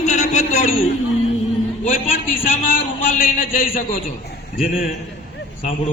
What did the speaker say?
તરફ જ દોડવું. કોઈ પણ દિશામાં રૂમાલ લઈને જઈ શકો છો. જેને સાંભળો.